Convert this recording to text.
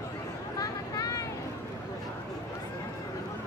Mamatay!